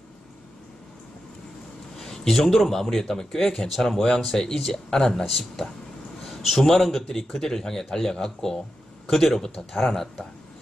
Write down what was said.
이 정도로 마무리했다면 꽤 괜찮은 모양새이지 않았나 싶다. 수많은 것들이 그대를 향해 달려갔고 그대로부터 달아났다.